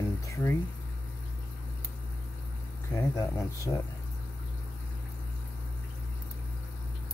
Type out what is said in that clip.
3. Okay, that one's set.